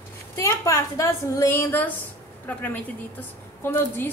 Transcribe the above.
Tem a parte das lendas, propriamente ditas. Como eu disse,